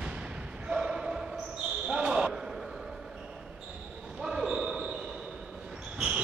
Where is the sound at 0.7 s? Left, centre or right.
Centre.